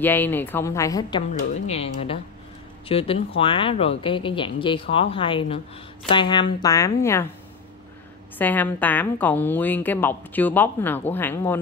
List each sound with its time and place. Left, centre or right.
0.0 s a woman's voice: centre
1.5 s a woman's voice: left
8.4 s a woman's voice: centre